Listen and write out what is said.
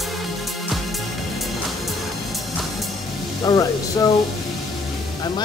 All right, so I might